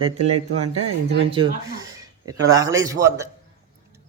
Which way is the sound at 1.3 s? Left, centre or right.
Centre.